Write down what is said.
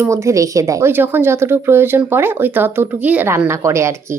মধ্যে রেখে দেয়। ওই যখন যতটুকু প্রয়োজন পড়ে ওই ততটুকুই রান্না করে আর কি।